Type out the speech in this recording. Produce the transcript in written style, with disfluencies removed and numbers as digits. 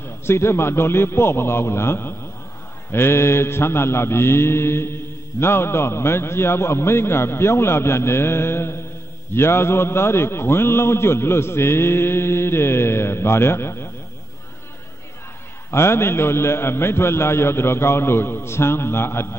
စိတ်ထဲမှာအတော်လေးပေါ့မသွားဘူးလား။ အေးချမ်းသာလာပြီ။ နောက်တော့မကြာဘူး အမိန့်ကပြောင်းလာပြန်တယ်။ ရာဇဝတ်သားတွေခွင်းလောင်းကျွတ်လွတ်စေတဲ့။ ဗါတဲ့ အဲ့ဒီလိုလဲအမိန့်ထွက်လာရော သူတော်ကောင်းတို့ချမ်းသာအ